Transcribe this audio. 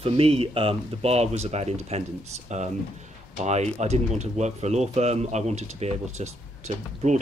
For me, the bar was about independence. I didn't want to work for a law firm. I wanted to be able to broadly